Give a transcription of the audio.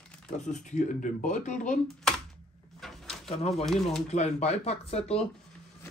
Das ist hier in dem Beutel drin. Dann haben wir hier noch einen kleinen Beipackzettel.